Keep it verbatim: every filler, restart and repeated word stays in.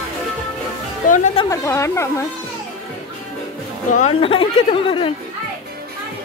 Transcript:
Kono tambah kono, Mas. Kono iki tambahan.